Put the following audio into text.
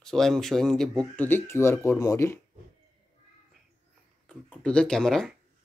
So I am showing the book to the QR code module, to the camera.